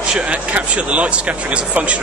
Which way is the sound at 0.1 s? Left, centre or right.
Right.